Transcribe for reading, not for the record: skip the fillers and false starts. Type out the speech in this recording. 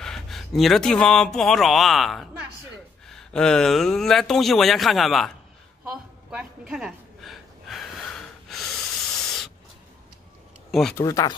你这地方不好找啊。那是的。来东西我先看看吧。好，乖，你看看。哇，都是大头。